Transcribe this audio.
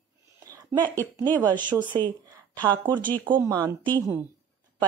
मैं इतने वर्षों से ठाकुर जी को मानती हूँ,